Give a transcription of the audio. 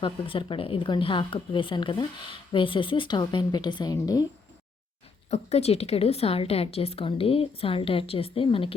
పప్పుకి సరిపడా ఇదిగోండి హాఫ్ కప్ వేసాను కదా, వేసేసి స్టవ్ పైన పెట్టేసేయండి. ఒక్క చిటికెడు సాల్ట్ యాడ్ చేసుకోండి. సాల్ట్ యాడ్ చేస్తే మనకి